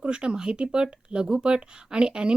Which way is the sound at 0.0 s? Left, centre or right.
Right.